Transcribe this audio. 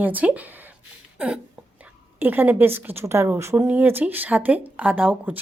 নিয়েছি। এখানে বেশ কিছুটা রসুন নিয়েছি, সাথে আদাও কুচি।